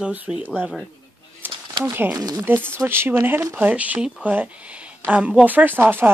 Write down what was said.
Sweet Lover. Okay, and this is what she went ahead and put. She put, well, first off,